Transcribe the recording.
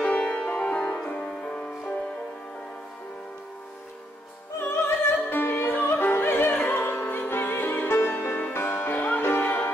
(no speech)